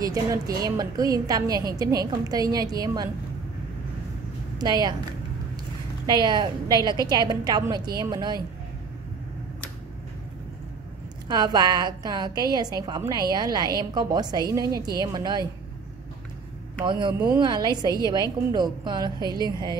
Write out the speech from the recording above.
Gì cho nên chị em mình cứ yên tâm nha, hàng chính hãng công ty nha chị em mình. Đây à, đây là cái chai bên trong nè chị em mình ơi. Và cái sản phẩm này là em có bỏ sỉ nữa nha chị em mình ơi. Mọi người muốn lấy sỉ về bán cũng được thì liên hệ.